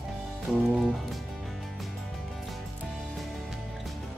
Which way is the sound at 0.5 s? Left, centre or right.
Centre.